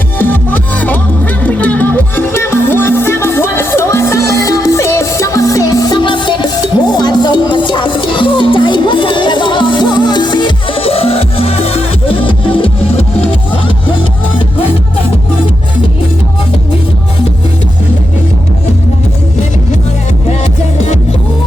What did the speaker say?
อกหักไม่กล้าบอกหัวไม่กล้าบอกหัวไม่กล้าบอกหัวกลัวต้องมาลงปิดต้องมาปิดต้องมาปิดหัวจมมันช้ำหัวใจหัวใจแต่บอกหัวไม่ได้